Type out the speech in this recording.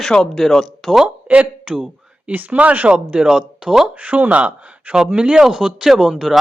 শব্দের অর্থ একটু, ইসমা শব্দের অর্থ শোনা। সব মিলিয়ে হচ্ছে বন্ধুরা।